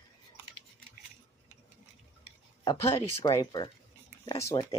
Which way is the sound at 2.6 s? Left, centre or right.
Centre.